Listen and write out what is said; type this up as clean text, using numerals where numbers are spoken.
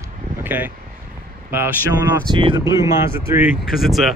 Okay. But I was showing off to you the blue Mazda 3 because it's a